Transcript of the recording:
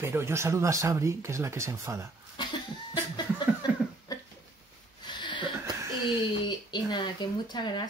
Pero yo saludo a Sabri, que es la que se enfada. Y nada, que muchas gracias.